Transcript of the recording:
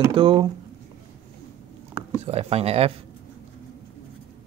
2. So I find IF.